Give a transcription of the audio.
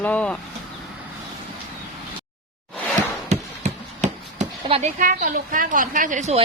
ล่อ สวัสดีค่ะก่อนลูกค่ะก่อนค่ะสวยๆ